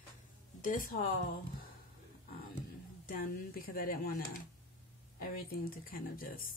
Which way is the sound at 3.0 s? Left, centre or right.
Left.